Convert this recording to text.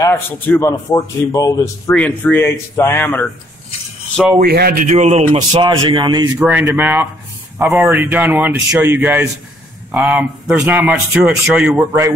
Axle tube on a 14 bolt is 3 3/8 diameter. So we had to do a little massaging on these, grind them out. I've already done one to show you guys. There's not much to it. Show you right.